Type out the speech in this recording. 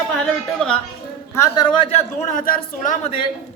पाहायला भेटतोय बघा, हा दरवाजा 2016 मध्ये.